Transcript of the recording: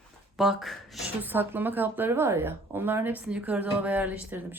Bak şu saklama kapları var ya. Onların hepsini yukarı dolaba yerleştirdim.